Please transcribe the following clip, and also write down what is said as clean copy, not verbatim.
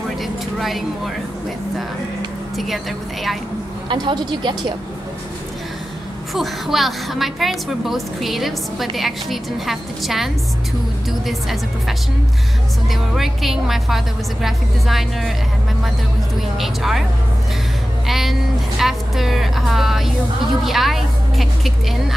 Into writing more with together with AI. And how did you get here? Well, my parents were both creatives, but they actually didn't have the chance to do this as a profession. So they were working. My father was a graphic designer and my mother was doing HR. And after UBI kicked in,